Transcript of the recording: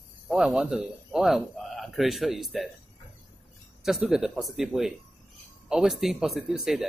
All I encourage her is that just look at the positive way. Always think positive, say that.